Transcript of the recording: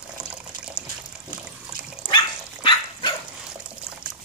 (no speech)